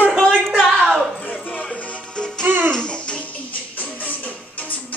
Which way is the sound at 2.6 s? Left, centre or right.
Centre.